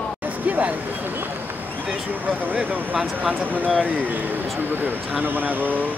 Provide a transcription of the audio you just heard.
के भएर त्यसरी? त्यो स्कुलको कस्तो भने त्यो 5-7 महिना अगाडि स्कुलको त्यो छानो बनाएको।